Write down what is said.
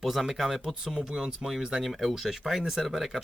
Pozamykamy. Podsumowując, moim zdaniem EU6 fajny serwerek,